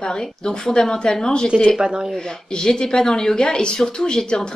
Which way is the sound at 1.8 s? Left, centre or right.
Centre.